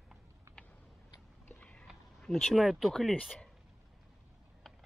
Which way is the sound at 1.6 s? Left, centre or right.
Left.